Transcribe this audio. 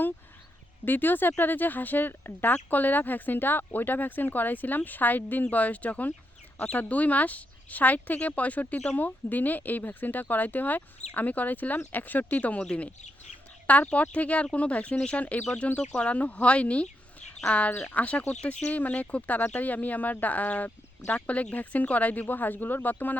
দ্বিতীয় চ্যাপ্টারে যে হাঁসের ডাক কলেরা ভ্যাকসিনটা, ওইটা ভ্যাকসিন করাইছিলাম 60 দিন বয়স যখন, অর্থাৎ 2 মাস, 60 থেকে 65তম দিনে এই ভ্যাকসিনটা করাইতে হয়। আমি করাইছিলাম 61তম দিনে। তারপর থেকে আর কোনো ভ্যাকসিনেশন এই পর্যন্ত করানো হয়নি। আর আশা করতেছি মানে খুব তাড়াতাড়ি আমি আমার ডাক প্লেগ ভ্যাকসিন করাই দিব হাঁসগুলোর। বর্তমানে।